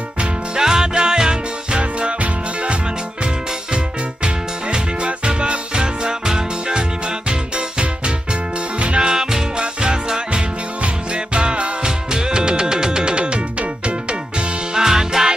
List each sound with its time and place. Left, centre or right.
0.6 s music: centre
3.7 s music: right
9.0 s music: centre
14.7 s music: centre